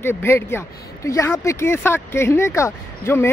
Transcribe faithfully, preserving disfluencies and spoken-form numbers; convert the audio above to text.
बैठ गया। तो यहाँ पे कैसा कहने का जो मैं।